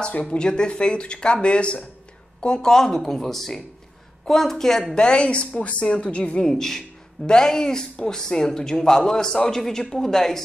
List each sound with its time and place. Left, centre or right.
0.2 s speech: centre
6.4 s speech: centre